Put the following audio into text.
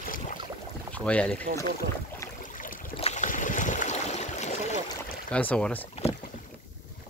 شوية عليك. كنصور.